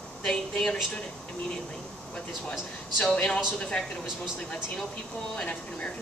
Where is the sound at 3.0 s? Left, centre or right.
Left.